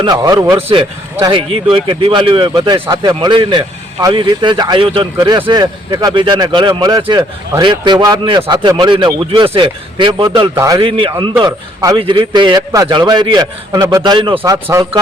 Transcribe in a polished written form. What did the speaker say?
અને હર વર્ષે ચાહે ઈદ હોય કે દિવાળી હોય, બધાય સાથે મળીને આવી રીતે જ આયોજન કરે છે, એકાબીજાને ગળે મળે છે, હરેક તહેવારને સાથે મળીને ઉજવે છે. તે બદલ ધારીની અંદર આવી જ રીતે એકતા જળવાઈ રહે અને બધાયનો સાથ સહકાર.